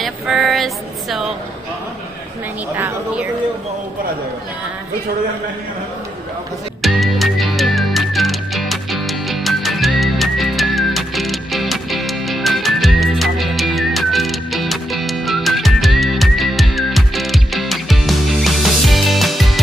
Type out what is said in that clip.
First, so many tao here. Yeah. This is taller than mine.